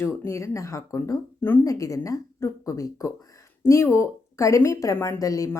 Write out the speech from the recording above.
ನೀರನ್ನು ಹಾಕ್ಕೊಂಡು ನುಣ್ಣಗಿದನ್ನು ರುಬ್ಕೋಬೇಕು. ನೀವು ಕಡಿಮೆ ಪ್ರಮಾಣದಲ್ಲಿ.